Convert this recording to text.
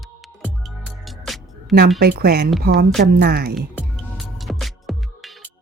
นำไปแขวนพร้อมจำหน่าย